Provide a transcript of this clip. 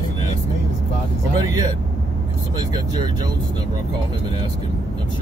And ask him. Or better yet, if somebody's got Jerry Jones' number, I'll call him and ask him. I'm sure.